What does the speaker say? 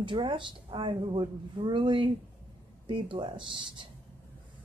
Dressed, I would really be blessed.